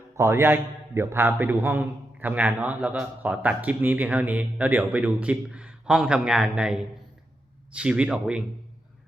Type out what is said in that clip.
ขออนุญาตเดี๋ยวพาไปดูห้องทำงานเนาะแล้วก็ขอตัดคลิปนี้เพียงเท่านี้ แล้วเดี๋ยวไปดูคลิปห้องทำงานใน ชีวิตออกวิ่ง